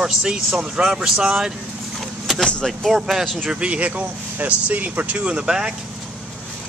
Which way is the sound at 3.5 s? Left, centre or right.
Right.